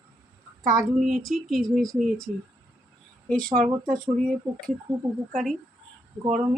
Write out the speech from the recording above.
কাজু নিয়েছি, কিশমিশ নিয়েছি। এই শরবতটা শরীরের পক্ষে খুব উপকারী গরমে।